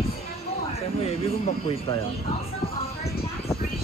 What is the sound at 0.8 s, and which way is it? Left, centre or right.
Speech, centre.